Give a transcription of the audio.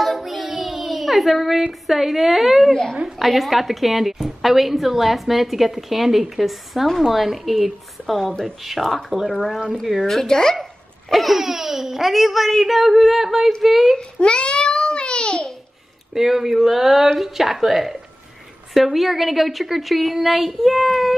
Halloween. Is everybody excited? Yeah. I just got the candy. I wait until the last minute to get the candy because someone eats all the chocolate around here. She did? Hey. Anybody know who that might be? Naomi! Naomi loves chocolate. So we are gonna go trick-or-treating tonight. Yay!